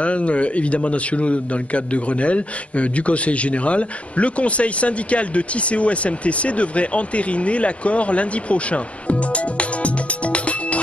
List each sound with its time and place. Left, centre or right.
0.0 s a man's voice: left